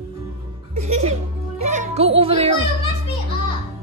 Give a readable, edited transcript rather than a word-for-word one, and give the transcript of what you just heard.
Go over there. You messed me up.